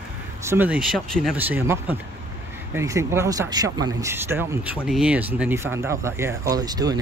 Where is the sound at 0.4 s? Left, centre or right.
Centre.